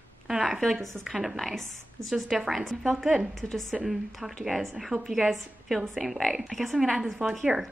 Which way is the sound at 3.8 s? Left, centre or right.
Centre.